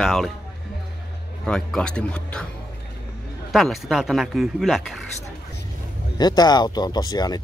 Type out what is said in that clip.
Tää oli raikkaasti, mutta tällaista täältä näkyy yläkerrasta. Ja tää auto on tosiaan.